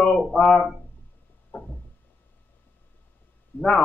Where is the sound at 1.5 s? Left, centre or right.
Left.